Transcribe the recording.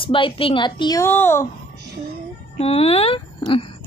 Biting at you. Hmm?